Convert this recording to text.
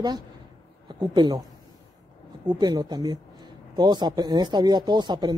Ocúpenlo, ocúpenlo también. Todos en esta vida todos aprendemos.